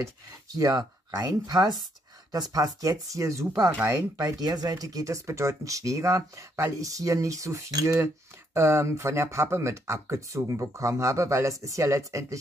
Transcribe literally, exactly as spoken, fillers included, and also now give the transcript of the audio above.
Hier reinpasst. Das passt jetzt hier super rein. Bei der Seite geht das bedeutend schwerer, weil ich hier nicht so viel ähm, von der Pappe mit abgezogen bekommen habe, weil das ist ja letztendlich